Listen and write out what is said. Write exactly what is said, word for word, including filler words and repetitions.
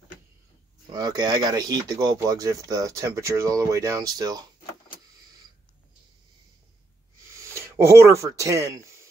Okay, I gotta heat the glow plugs if the temperature is all the way down still. We'll hold her for ten.